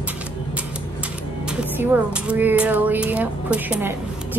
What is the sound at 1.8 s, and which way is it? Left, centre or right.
Speech, centre.